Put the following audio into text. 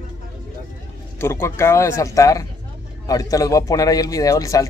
Turco acaba de saltar. Ahorita les voy a poner ahí el video del salto.